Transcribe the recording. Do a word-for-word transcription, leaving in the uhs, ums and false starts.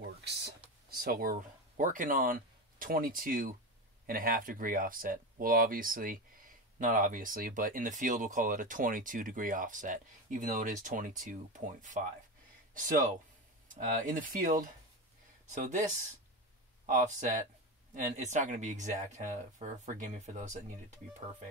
Works. So we're working on twenty-two and a half degree offset. Well, obviously, not obviously, but in the field we'll call it a twenty-two degree offset, even though it is twenty-two point five. So, uh, in the field, so this offset, and it's not gonna be exact, uh, for forgive me for those that need it to be perfect.